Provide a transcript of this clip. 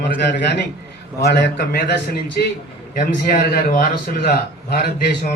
గారు కానీ వాళ్ళ యొక్క మేధస్సు నుంచి ఎంసీఆర్ గారి వారసులుగా భారతదేశంలో.